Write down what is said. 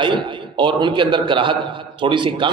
और उनके अंदर कराहत थोड़ी सी कम।